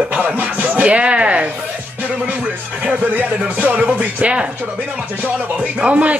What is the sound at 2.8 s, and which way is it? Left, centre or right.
Speech, right.